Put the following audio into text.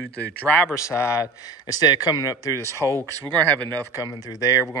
The driver's side instead of coming up through this hole, because we're going to have enough coming through there. We're